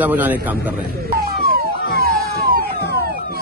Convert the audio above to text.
पहुंचाने का काम कर रहे हैं।